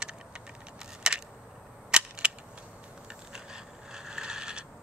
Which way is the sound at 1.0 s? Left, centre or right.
Centre.